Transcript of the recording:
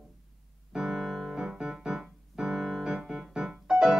(no speech)